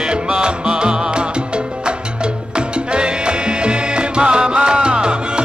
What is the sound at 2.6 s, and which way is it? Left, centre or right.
Music, right.